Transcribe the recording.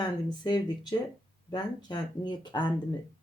Kendimi sevdikçe ben niye kendimi